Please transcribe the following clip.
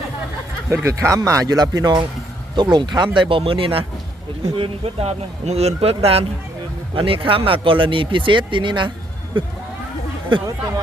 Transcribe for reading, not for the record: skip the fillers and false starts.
เพิ่นคือข้ามมาอยู่แล้วพี่น้อง ตกลงข้ามได้บ่มื้อนี้นะ เป็นมื้ออื่นเปิดด่านนะ มื้ออื่นเปิดด่าน อันนี้ข้ามมากรณีพิเศษที่นี่นะ